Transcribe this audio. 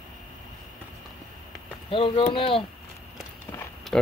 It'll go now.